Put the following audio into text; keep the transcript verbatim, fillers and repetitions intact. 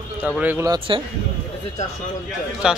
তারপরে এগুলো আছে চারশো পঞ্চাশ।